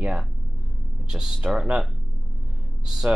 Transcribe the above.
Yeah, it's just starting up. So.